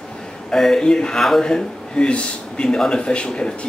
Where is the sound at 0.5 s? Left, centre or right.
Centre.